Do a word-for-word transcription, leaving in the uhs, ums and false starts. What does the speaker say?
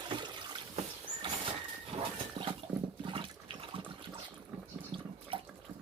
(no speech)